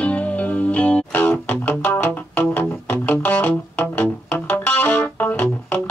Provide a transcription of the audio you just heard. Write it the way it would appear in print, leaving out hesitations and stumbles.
(no speech)